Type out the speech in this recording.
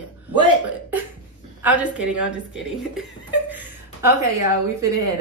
What? But I'm just kidding. I'm just kidding. Okay, y'all, we finna head.